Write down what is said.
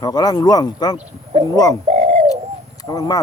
เขากำลังร่วงกำลังเป็นร่วง กำลังมา